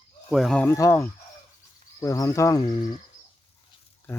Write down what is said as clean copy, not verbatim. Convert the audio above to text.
กล้วยหอมทอง กล้วยหอมทองนี่ ก็